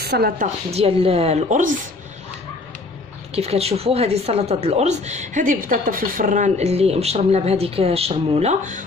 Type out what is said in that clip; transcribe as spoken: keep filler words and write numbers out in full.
السلطة ديال الأرز كيف كتشوفوا، هذه سلطة الأرز، هذه بطاطا في الفران اللي مشرمله بهذيك الشرموله.